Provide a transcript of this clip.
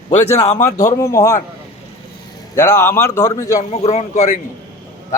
বলেছেন আমার ধর্ম মহান, যারা আমার ধর্মে জন্মগ্রহণ করেনি।